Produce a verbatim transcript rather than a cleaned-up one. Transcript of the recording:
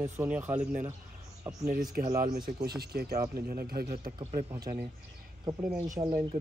सोनिया खालिद ने ना अपने रिज़्क़ हलाल में से कोशिश की है कि आपने जो है ना घर घर तक कपड़े पहुँचाने हैं। कपड़े मैं इंशाल्लाह इनको।